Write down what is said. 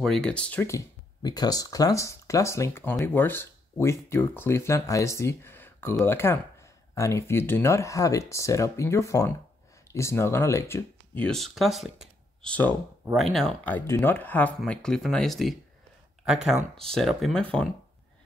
Where it gets tricky, because ClassLink only works with your Cleveland ISD Google account. And if you do not have it set up in your phone, it's not gonna let you use ClassLink. So right now, I do not have my Cleveland ISD account set up in my phone.